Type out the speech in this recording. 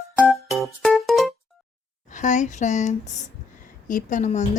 hi friends, இப்போ நம்ம வந்து